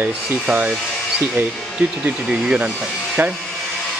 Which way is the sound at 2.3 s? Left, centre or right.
Right.